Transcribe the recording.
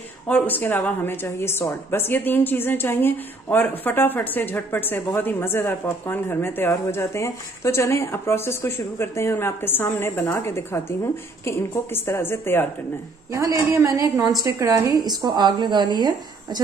और उसके अलावा हमें चाहिए सॉल्ट। बस ये तीन चीजें चाहिए और फटाफट से झटपट से बहुत ही मजेदार पॉपकॉर्न घर में तैयार हो जाते हैं। तो चलें अब प्रोसेस को शुरू करते हैं और मैं आपके सामने बना के दिखाती हूँ कि इनको किस तरह से तैयार करना है। यहाँ ले लिया मैंने एक नॉन स्टिक कढ़ाई, इसको आग लगा ली है। अच्छा।